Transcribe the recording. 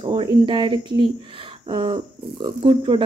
Or indirectly good product.